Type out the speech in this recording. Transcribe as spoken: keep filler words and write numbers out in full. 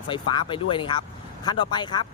ไฟฟ้าไปด้วยนะครับ คันต่อไปครับ